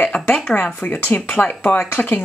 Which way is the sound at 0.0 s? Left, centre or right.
Centre.